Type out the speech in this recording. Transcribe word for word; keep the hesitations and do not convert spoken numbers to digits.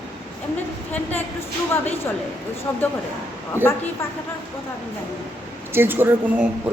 এমনি ফ্যানটা একটু স্লোভাবেই চলে, ওই শব্দ করে। বাকি পাখাটার কথা আমি জানি না। চেঞ্জ করার কোনো?